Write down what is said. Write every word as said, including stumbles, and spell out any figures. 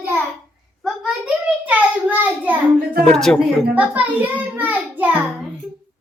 पप्पा, तुम्ही चाल माझ्या. बरं, जेव पुढं. पप्पा, ये माझ्या.